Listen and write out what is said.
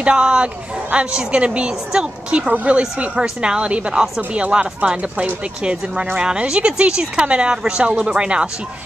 Dog. She's going to be still keep her really sweet personality, but also be a lot of fun to play with the kids and run around. And as you can see, she's coming out of her shell a little bit right now. She